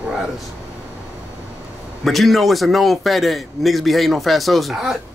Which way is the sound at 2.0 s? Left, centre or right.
Centre.